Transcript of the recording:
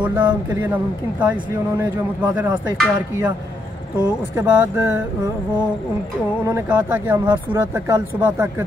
खोलना उनके लिए नामुमकिन था, इसलिए उन्होंने जो मुतबादिल रास्ता इख्तियार किया। तो उसके बाद वो उन्होंने कहा था कि हम हर सूरत कल सुबह तक।